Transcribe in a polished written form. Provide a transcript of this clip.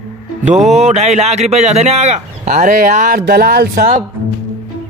2-2.5 लाख रुपए ज्यादा नी आएगा। अरे यार दलाल साहब,